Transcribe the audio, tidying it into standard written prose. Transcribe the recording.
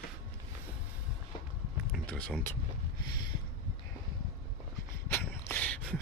Interessant.